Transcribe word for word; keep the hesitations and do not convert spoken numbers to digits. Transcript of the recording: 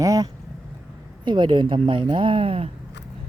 ไม่ว่าเดินทำไมนะ